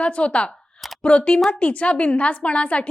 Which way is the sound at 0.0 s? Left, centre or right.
Left.